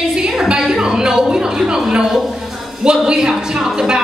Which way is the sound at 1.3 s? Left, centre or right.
Centre.